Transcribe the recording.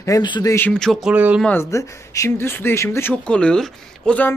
Hem su değişimi çok kolay olmazdı. Şimdi su değişimi de çok kolay olur. O zaman.